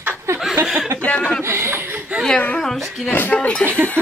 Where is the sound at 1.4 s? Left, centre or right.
Right.